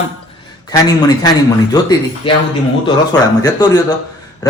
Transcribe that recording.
છાની money છાની money જોતી હતી. ત્યાં સુધીમાં હું તો રસોડામાં જતો રહ્યો હતો.